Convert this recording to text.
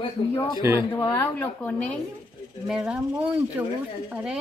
Yo cuando hablo con ellos, me da mucho gusto para.